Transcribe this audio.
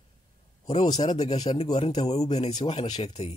Hore wasaaradda gaashaandhiggu arrintaa way u beenaysay, waxayna sheegtay.